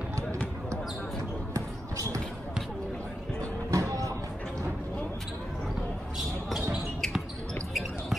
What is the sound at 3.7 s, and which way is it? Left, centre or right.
Music, right.